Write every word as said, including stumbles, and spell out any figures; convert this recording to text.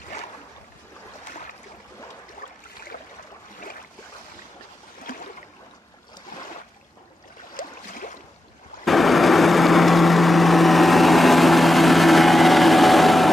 (no speech)